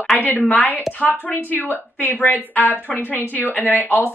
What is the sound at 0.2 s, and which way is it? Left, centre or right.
A woman's voice, left.